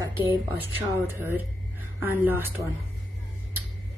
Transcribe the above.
That gave us childhood. And last one.